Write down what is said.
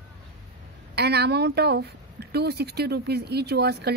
An amount of 260 rupees each was collected.